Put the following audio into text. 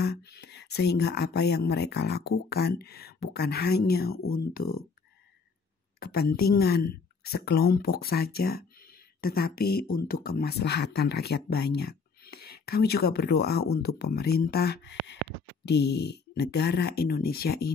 sehingga apa yang mereka lakukan bukan hanya untuk kepentingan sekelompok saja, tetapi untuk kemaslahatan rakyat banyak. Kami juga berdoa untuk pemerintah di negara Indonesia ini.